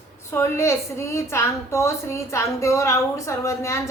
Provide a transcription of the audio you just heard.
सोडले. श्री चांगतो श्री चांगदेव राऊळ सर्वज्ञान.